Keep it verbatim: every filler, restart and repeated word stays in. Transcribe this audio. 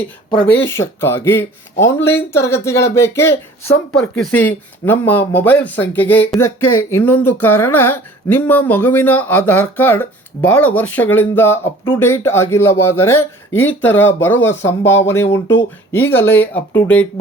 ಪ್ರವೇಶಕ್ಕಾಗಿ online ತರಗತಿಗಳ ಬೇಕೇ? ಸಂಪರ್ಕಿಸಿ ನಮ್ಮ ಮೊಬೈಲ್ ಸಂಖ್ಯೆಗೆ. ಇದಕ್ಕೆ ಇನ್ನೊಂದು ಕಾರಣ, ನಿಮ್ಮ ಮಗುವಿನ ಆಧಾರ್ ಕಾರ್ಡ್ ಭಾಳ ವರ್ಷಗಳಿಂದ up to date ಆಗಿಲ್ಲವಾದರೆ ಈ ಥರ ಬರುವ ಸಂಭಾವನೆ ಉಂಟು. ಈಗಲೇ up to date.